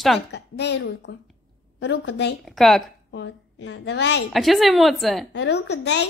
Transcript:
Что? Дай руку. Руку дай. Как? Вот, на, давай. А что за эмоция? Руку дай.